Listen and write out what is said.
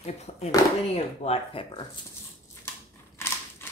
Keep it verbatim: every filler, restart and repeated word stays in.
And, pl- and plenty of black pepper.